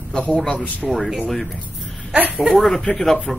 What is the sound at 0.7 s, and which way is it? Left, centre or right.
Speech, centre.